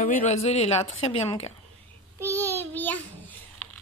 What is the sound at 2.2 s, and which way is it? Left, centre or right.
Child singing, centre.